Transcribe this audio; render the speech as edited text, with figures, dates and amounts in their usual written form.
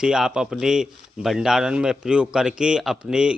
आप अपने भंडारण में प्रयोग करके अपने।